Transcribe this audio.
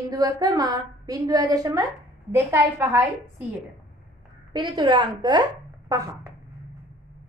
0,0.25 100ට. පිළිතුර අංක 5.